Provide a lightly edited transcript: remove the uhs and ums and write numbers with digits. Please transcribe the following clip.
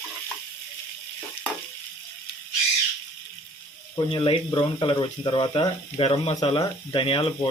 కొంచెం light brown colour వచ్చిన తర్వాత గరం మసాలా, ధనియాల.